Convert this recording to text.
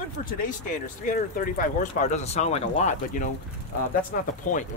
Even for today's standards, 335 horsepower doesn't sound like a lot, but that's not the point.